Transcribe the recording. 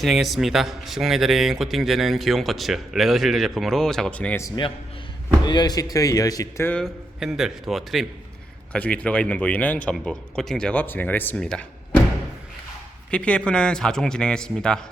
진행했습니다. 시공해드린 코팅제는 기온커츠 레더실드 제품으로 작업 진행했으며 1열 시트, 2열 시트, 핸들, 도어 트림, 가죽이 들어가 있는 부위는 전부 코팅 작업 진행을 했습니다. PPF는 4종 진행했습니다.